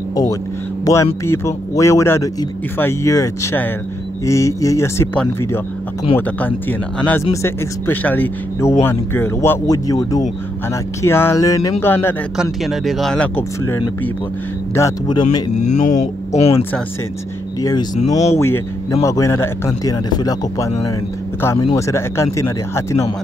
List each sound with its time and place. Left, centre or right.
0.1 s speech: centre
7.0 s speech: centre
15.8 s speech: left
17.6 s speech: centre
18.0 s speech: left
18.4 s speech: centre